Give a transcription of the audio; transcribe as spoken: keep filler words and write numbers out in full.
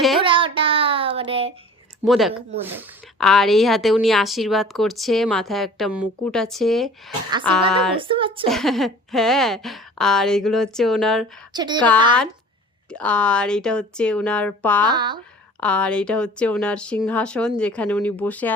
ওটা ওটা মানে মোদক। মোদক। আর এই হাতে উনি আশীর্বাদ করছে, মাথায় একটা মুকুট আছে। আর আশীর্বাদ বুঝতে পারছো? হ্যাঁ, আর এগুলো হচ্ছে ওনার ছোট ছোট কান, আর এটা হচ্ছে ওনার পা, পা। আর এটা হচ্ছে ওনার সিংহাসন যেখানে উনি বসে।